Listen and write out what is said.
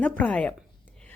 പ്രായം.